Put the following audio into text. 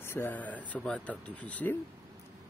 Ça va être difficile.